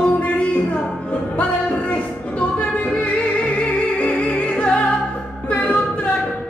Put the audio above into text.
Una herida para el resto de mi vida, pero otra.